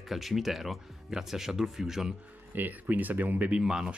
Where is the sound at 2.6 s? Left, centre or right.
Right.